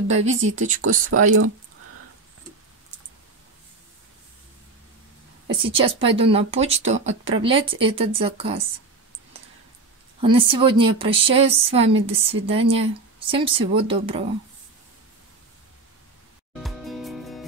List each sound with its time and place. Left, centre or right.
0.2 s speech: centre
0.8 s speech: right
5.5 s speech: centre
10.2 s speech: centre
16.6 s music: centre